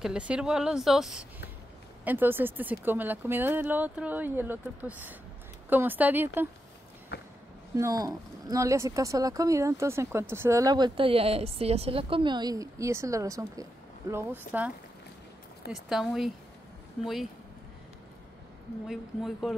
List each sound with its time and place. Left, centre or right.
0.0 s a woman's voice: centre
7.1 s a sound: left
7.7 s speech: centre
15.7 s a woman's voice: centre
18.9 s a woman's voice: centre